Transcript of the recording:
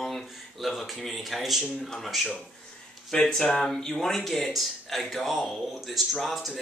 Level of communication, I'm not sure. But you want to get a goal that's drafted.